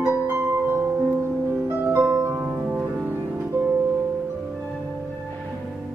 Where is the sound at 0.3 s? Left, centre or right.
Right.